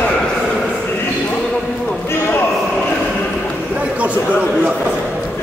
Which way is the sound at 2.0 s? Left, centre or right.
Left.